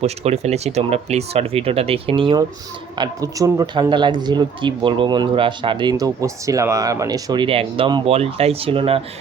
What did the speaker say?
Post করে ফেলেছি, তোমরা প্লিজ শর্ট ভিডিওটা দেখে নিও। আর প্রচণ্ড ঠান্ডা লাগছিল, কি বলবো বন্ধুরা, সারাদিন তো উপোস ছিলাম, আর মানে শরীরে একদম বলটাই ছিল না।